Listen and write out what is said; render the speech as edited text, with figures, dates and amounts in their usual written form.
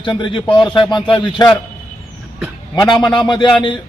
चंद्रजी पवार साहेबांचा विचार मनामनामध्ये आणि